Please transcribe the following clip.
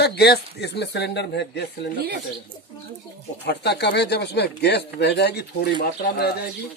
Gas इसमें cylinder में है, गैस सिलेंडर फटेगा। वो फटता कब है? जब इसमें गैस रह जाएगी, थोड़ी मात्रा में रह जाएगी।